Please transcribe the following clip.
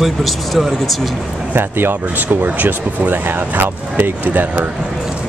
But still had a good season. Pat, the Auburn score just before the half, how big did that hurt?